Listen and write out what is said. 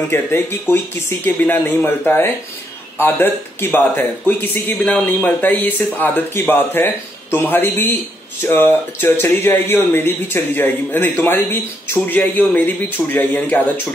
कहते हैं कि कोई किसी के बिना नहीं मरता है, आदत की बात है। कोई किसी के बिना नहीं मरता है, ये सिर्फ आदत की बात है। तुम्हारी भी चली जाएगी और मेरी भी चली जाएगी, नहीं तुम्हारी भी छूट जाएगी और मेरी भी छूट जाएगी, यानी कि आदत छूट।